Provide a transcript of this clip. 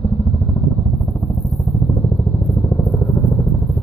(no speech)